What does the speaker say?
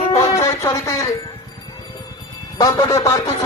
পঞ্চায়েত সমিতির বামপন্থী প্রার্থী।